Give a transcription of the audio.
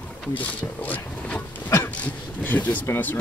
Let me get this out of the way. You should just spin us around.